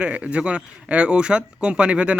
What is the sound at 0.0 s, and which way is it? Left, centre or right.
Speech, right.